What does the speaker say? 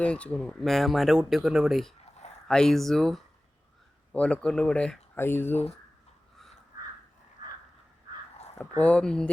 വെച്ചിരിക്കണു. മേമാന്റെ കുട്ടിയൊക്കെ ഉണ്ട് ഇവിടെ. ഐസു ഓലൊക്കെ ഉണ്ട് ഇവിടെ. ഐസു. അപ്പോൾ.